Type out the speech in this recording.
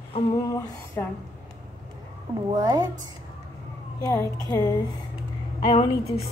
I'm almost done. What? Yeah, because I only do